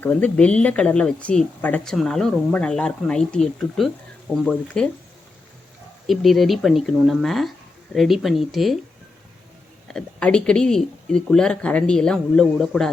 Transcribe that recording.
வந்து வெள்ளை கலரில் வச்சு படைச்சோம்னாலும் ரொம்ப நல்லாயிருக்கும். நைட்டு 8 to 9க்கு இப்படி ரெடி பண்ணிக்கணும். நம்ம ரெடி பண்ணிவிட்டு அடிக்கடி இதுக்குள்ளார கரண்டியெல்லாம் உள்ளே விடக்கூடாது.